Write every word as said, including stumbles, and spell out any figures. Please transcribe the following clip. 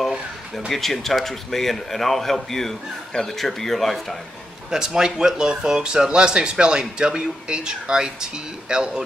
They'll get you in touch with me, and, and I'll help you have the trip of your lifetime. That's Mike Whitlow, folks. Uh, last name spelling W H I T L O.